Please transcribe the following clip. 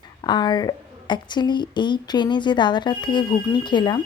আর actually এই ট্রেনে যে দাদাটার থেকে ঘুগনি খেলাম।